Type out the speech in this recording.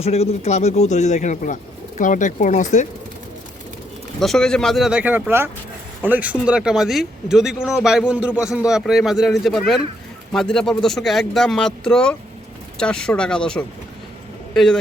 সেটা কিন্তু ক্লাবের কবুতর, এই যে দেখেন আপনারা ক্লাবের ট্যাগ পরানো আছে। দর্শক এই যে মাদিরা দেখেন আপনারা, অনেক সুন্দর একটা মাদি। যদি কোনো ভাই বন্ধুর পছন্দ হয় আপনারা এই মাদিরা নিতে পারবেন। মাদিরা পারবে দর্শক একদম মাত্র 400 টাকা। দর্শক এই যে।